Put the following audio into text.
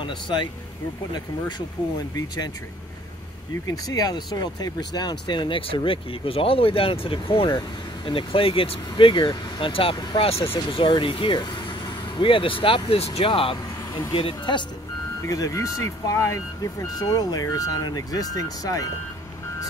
On a site, we were putting a commercial pool in beach entry. You can see how the soil tapers down standing next to Ricky. It goes all the way down into the corner and the clay gets bigger on top of process that was already here. We had to stop this job and get it tested because if you see 5 different soil layers on an existing site,